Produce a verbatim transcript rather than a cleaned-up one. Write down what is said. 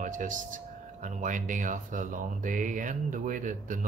Just unwinding after a long day, and the way that the.